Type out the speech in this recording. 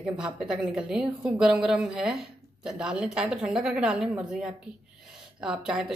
लेकिन भापे तक निकल रही है, खूब गरम गरम है। डालने चाहें तो ठंडा करके डालने, मर्जी आपकी, आप चाहें तो।